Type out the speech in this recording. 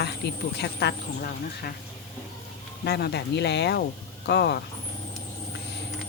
ดินปลูกแคคตัสของเรานะคะ ได้มาแบบนี้แล้วก็